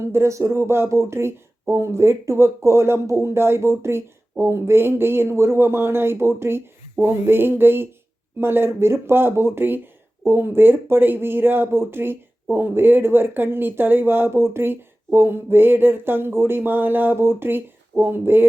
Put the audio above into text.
மந்திர சுரூபா போற்றி. ஓம் வேட்டுவக் கோலம் பூண்டாய் போற்றி. ஓம் வேங்கையின் உருவமானாய் போற்றி. ஓம் வேங்கை மலர் விருப்பா போற்றி. ஓம் வேற்படை வீரா போற்றி. ஓம் வேடுவர் கண்ணி தலைவா போற்றி. ஓம் வேடர் தங்கொடி மாலா போற்றி. ஓம்.